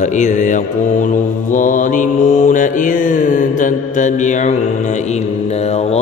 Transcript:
وإذ يقول الظالمون إن تتبعون إلا.